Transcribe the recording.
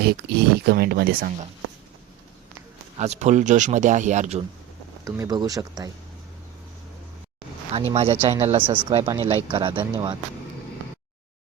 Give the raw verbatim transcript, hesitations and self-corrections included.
हे हेही कमेंटमध्ये सांगा. आज फुल जोशमध्ये आहे अर्जुन, तुम्ही बघू शकताय. आणि माझ्या चॅनलला सबस्क्राईब आणि लाईक करा. धन्यवाद.